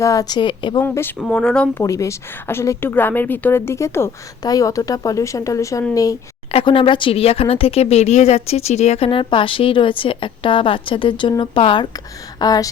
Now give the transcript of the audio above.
আছে এবং বেশ মনোরম পরিবেশ। আসলে একটু গ্রামের ভিতরের দিকে তো, তাই অতটা পলিউশন টলিউশন নেই। এখন আমরা চিড়িয়াখানা থেকে বেরিয়ে যাচ্ছি। চিড়িয়াখানার পাশেই রয়েছে একটা বাচ্চাদের জন্য পার্ক, আর।